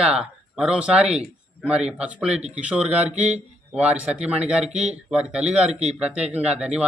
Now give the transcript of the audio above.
మరోసారి మరి పసుపులేటి కిషోర్ గారికి, వారి సతీమణి గారికి, వారి తల్లి గారికి ప్రత్యేకంగా ధన్యవాదాలు.